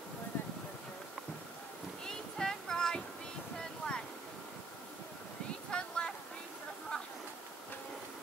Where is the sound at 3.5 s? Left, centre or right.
Centre.